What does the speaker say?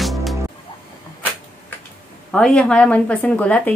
और ये हमारा मनपसंद गोला तैयार।